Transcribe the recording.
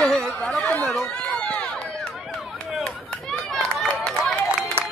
Hit right up the middle.